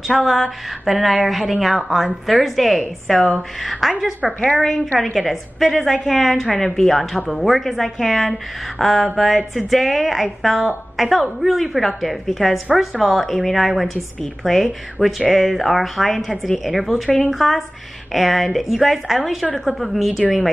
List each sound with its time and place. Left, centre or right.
0.1 s a woman's voice: centre
3.1 s speech: centre
3.8 s a woman's voice: centre